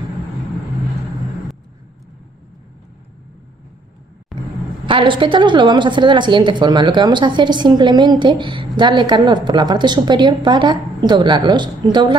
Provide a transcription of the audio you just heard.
A los pétalos lo vamos a hacer de la siguiente forma. Lo que vamos a hacer es simplemente darle calor por la parte superior para doblarlos.